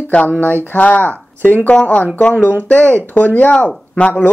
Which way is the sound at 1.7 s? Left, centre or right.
Centre.